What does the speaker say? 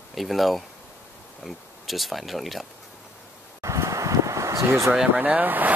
Even though I'm just fine, I don't need help. So here's where I am right now.